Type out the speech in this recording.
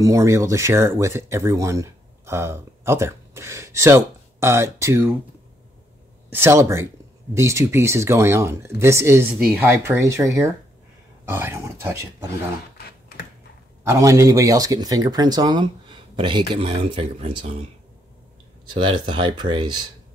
The more I'm able to share it with everyone out there. So to celebrate these two pieces going on, this is the High Praise right here. Oh, I don't want to touch it, but I'm gonna. I don't mind anybody else getting fingerprints on them, but I hate getting my own fingerprints on them. So that is the High Praise.